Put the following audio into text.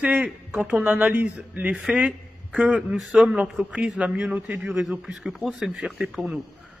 Quand on analyse les faits, que nous sommes l'entreprise la mieux notée du réseau Plus que Pro, c'est une fierté pour nous.